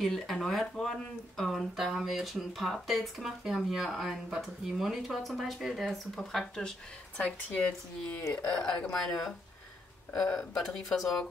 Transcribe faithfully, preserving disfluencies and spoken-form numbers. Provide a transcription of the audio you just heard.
Viel erneuert worden und da haben wir jetzt schon ein paar Updates gemacht. Wir haben hier einen Batteriemonitor zum Beispiel, der ist super praktisch, zeigt hier die äh, allgemeine äh, Batterieversorgung.